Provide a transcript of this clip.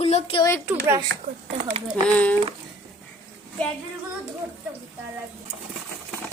গুলোকেও একটু ব্রাশ করতে হবে। হ্যাঁ। প্যাডেলগুলো ধরতে হবে তার আগে।